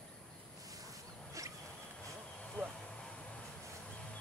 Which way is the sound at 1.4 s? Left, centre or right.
Right.